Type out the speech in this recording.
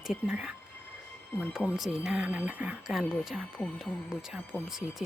ทิศนะคะ เหมือนพรมสีหน้านั้นนะคะ การบูชาพรหมต้องบูชาพรหมสี่ทิศ